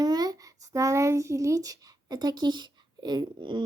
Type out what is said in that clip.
Znaleźć takich.